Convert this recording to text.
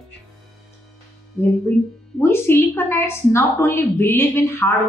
We Siliconites not only believe in hard